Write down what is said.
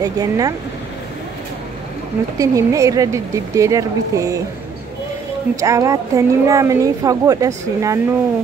Jennaan nutti hin himne, irra diddibdee darbite. Mucaa baattanii naamanii fagoodhas naannoo.